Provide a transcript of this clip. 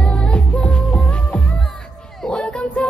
Welcome to.